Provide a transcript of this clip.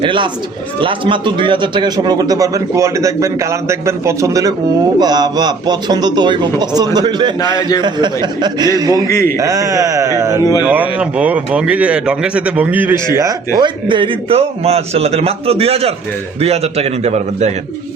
এটা last last মাত্র 2000 টাকায় সংগ্রহ করতে পারবেন। কোয়ালিটি দেখবেন, কালার দেখবেন, পছন্দ হলে ও বাবা, পছন্দ তো হইব, পছন্দ হইলে না যে ভাই, যে ভঙ্গি। হ্যাঁ, ভঙ্গি, ডঙ্গের সাথে ভঙ্গি বেশি। হ্যাঁ, ওই দেরি তো মাশাআল্লাহ। তাহলে মাত্র 2000 টাকা নিতে পারবেন। দেখেন।